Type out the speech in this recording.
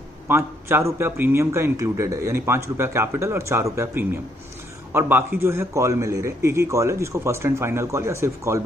4 रुपया प्रीमियम का इंक्लूडेड है, यानी 5 रुपया कैपिटल और 4 रुपया प्रीमियम। और बाकी जो है कॉल में ले रहे हैं, एक ही कॉल है जिसको first and final call या सिर्फ कॉल।